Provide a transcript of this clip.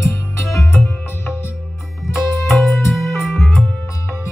(no speech)